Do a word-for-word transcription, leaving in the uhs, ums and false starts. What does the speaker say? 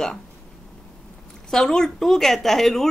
सब rule to कहता है, रूल।